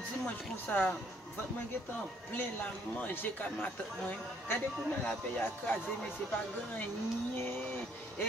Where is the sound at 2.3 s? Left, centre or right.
Left.